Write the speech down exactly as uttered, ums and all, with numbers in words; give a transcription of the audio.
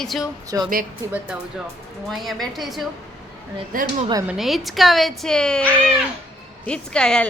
છું. જો બેગથી બતાવું, જો હું અહીંયા બેઠી છું અને ધર્મભાઈ મને હિચકાવે છે. હિચકાય.